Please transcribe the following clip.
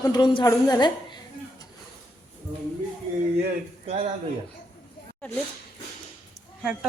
पण रूम झाडून झालाय. काय झालं या? काढले. ह्या.